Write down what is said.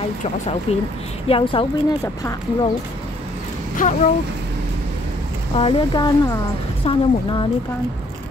左手邊，右手邊咧就 Park Road。Park Road 啊，呢一間啊閂咗門啦，呢間。